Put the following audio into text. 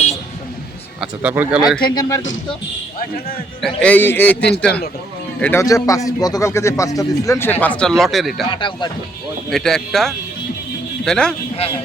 আচ্ছা, তারপর গেল এই তিনটা। এটা হচ্ছে পাঁচ, গতকালকে যে পাঁচটা দিছিলেন সেই পাঁচটা লটের এটা। এটা একটা, তাই না? হ্যাঁ।